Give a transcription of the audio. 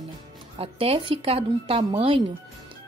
Até ficar de um tamanho.